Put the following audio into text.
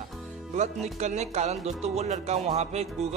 गलत निकलने के कारण दोस्तों वो लड़का वहाँ पे गूगल।